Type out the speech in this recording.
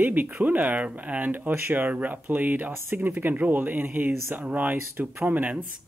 Baby crooner and Usher played a significant role in his rise to prominence.